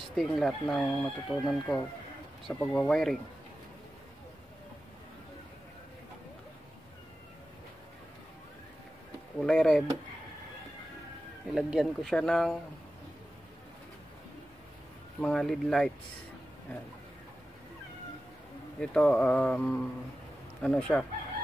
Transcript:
Testing lahat ng matutunan ko sa pagwa-wiring. Kulay red. Nilagyan ko siya ng mga LED lights. Yan. Ito, ano siya?